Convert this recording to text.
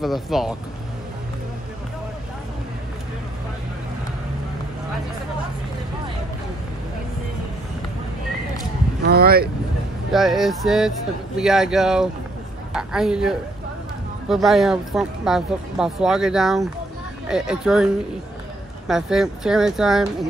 For the vlog. Alright, that is it. We gotta go. I need to put my vlogger down. Enjoy my family time.